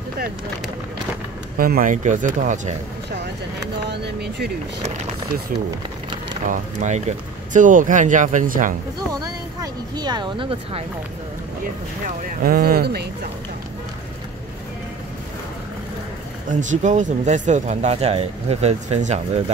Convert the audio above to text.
这袋子真的很用。不然买一个，这多少钱？我小孩整天都要那边去旅行。 45。好，买一个。这个我看人家分享。可是我那天看 IKEA 有那个彩虹的，也很漂亮，可是我就没找到。很奇怪，为什么在社团大家也会分享这个？